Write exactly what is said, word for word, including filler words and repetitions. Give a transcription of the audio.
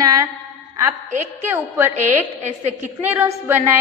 आप एक के ऊपर एक ऐसे कितने रूम्स बनाए।